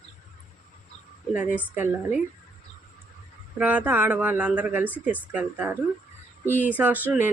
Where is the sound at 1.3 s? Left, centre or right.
Centre.